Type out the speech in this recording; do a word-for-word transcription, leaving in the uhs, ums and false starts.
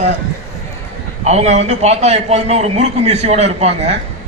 அவங்க வந்து பார்த்தா எப்போதுமே ஒரு முறுக்கு மீசையோடு இருப்பாங்க.